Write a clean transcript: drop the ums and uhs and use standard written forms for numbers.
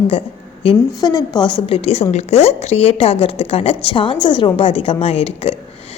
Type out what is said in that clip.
Infinite possibilities உங்களுக்கு create ஆகிறதுக்கான chances ரொம்ப அதிகமாக இருக்குது.